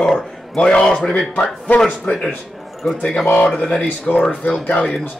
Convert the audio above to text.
My arse would have been packed full of splinters. Good thing I'm harder than any score of Phil Galleons.